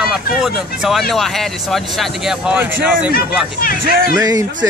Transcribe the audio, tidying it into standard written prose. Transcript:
I pulled him, so I know I had it, so I just shot the gap hard and I was able to block it. Lane.